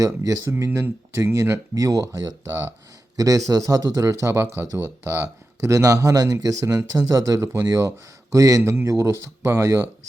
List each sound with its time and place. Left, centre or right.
0.0 s speech: right
0.6 s speech: right